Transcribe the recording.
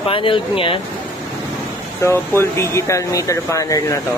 Panel niya. So, full digital meter panel na to.